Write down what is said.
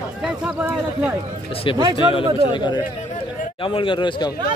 इसके पूछते हैं वाले बछड़े का रेट। क्या मोल कर रहे हो इसका?